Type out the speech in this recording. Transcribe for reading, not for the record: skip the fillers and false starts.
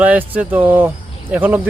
এসছে। তো এখন অবধি।